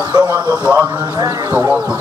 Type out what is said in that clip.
Don't want us to have unity to want to.